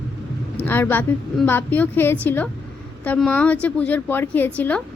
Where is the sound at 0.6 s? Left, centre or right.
Centre.